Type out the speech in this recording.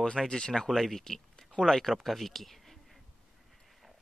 Znajdziecie na HulajWiki. Hulaj.wiki.